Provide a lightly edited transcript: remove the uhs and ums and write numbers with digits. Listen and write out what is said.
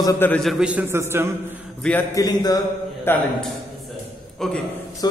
Of the reservation system, we are killing the talent. Yes, sir. Okay, so.